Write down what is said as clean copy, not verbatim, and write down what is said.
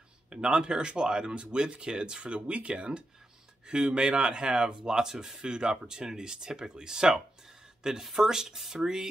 Non-perishable items with kids for the weekend who may not have lots of food opportunities typically. So the first three